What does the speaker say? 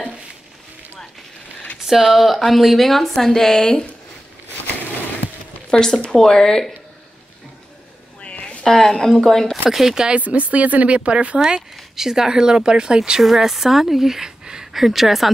So I'm leaving on Sunday for support. Where? I'm going. Okay, guys, Miss Leah's gonna be a butterfly. She's got her little butterfly dress on. Her dress on.